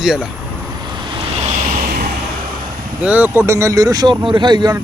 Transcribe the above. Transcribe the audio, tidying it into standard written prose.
ചെയ്യാലോ. ഇത് കൊടുങ്ങല്ലൂർ ഷൊർണൂർ ഹൈവേ ആണ്.